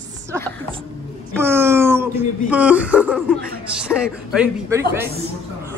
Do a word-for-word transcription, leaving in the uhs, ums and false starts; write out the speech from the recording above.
Sucks. Boo! Give me a beat. Boo! Shame. Ready? Ready? Ready?